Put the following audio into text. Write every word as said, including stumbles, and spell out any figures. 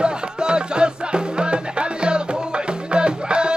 حداش. الحال يا الخو عشنا.